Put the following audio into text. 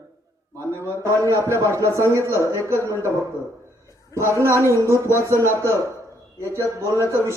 मान्यवर. साहेबांनी आपल्या भाषणात सांगितलं, एकच मिनिट फक्त, फागणं आणि हिंदुत्वाचं नातं याच्यात बोलण्याचा विषय.